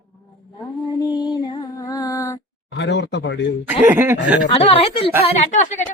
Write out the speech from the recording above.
ആരോർത്ത പാടിയത്? അത് പറയത്തില്ല, 2 വർഷം കഴിഞ്ഞ്.